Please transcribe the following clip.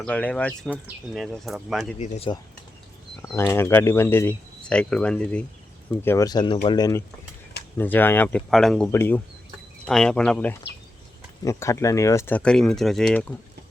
આગળ લેવા છે અને જો થોડોક બાંધી દીધો છે. અહીંયા ગાડી બાંધી દીધી, સાયકલ બાંધી દીધી, કેમ કે વરસાદનું પલળે નહીં. ને જો અહીંયા આપણે પાળંગું પડ્યું, અહીંયા પણ આપણે ખાટલાની વ્યવસ્થા કરી મિત્રો, જોઈએ.